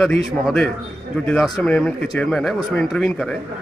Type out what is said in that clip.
अधीश महोदय जो disaster management के चेयरमैन है उसमें इंटरवीन करें।